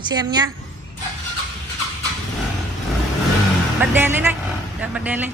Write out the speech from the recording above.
Xem nhá. Bật đèn lên đây. Bật đèn lên.